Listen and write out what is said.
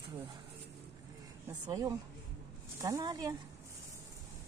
На своем канале.